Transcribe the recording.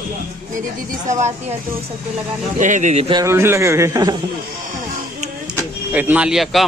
मेरी दीदी सब आती है तो सबको लगाने के। ए दीदी, फेयर लवली लगे इतना लिया कम।